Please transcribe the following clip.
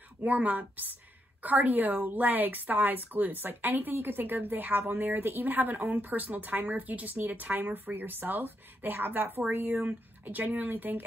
Warm-ups, cardio, legs, thighs, glutes, like anything you could think of they have on there. They even have an own personal timer if you just need a timer for yourself. They have that for you. I genuinely think